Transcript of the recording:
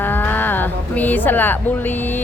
มีสระบุรี